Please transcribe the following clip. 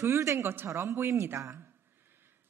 조율된 것처럼 보입니다.